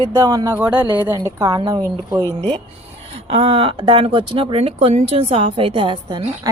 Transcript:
ఇద్దామన్నా కూడా లేదండి, కాండం ఎండిపోయింది. దానికి వచ్చినప్పుడు అండి కొంచెం సాఫ్ అయితే వేస్తాను.